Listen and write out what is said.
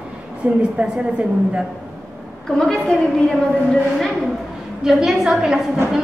Sin distancia de seguridad. ¿Cómo crees que viviremos dentro de un año? Yo pienso que la situación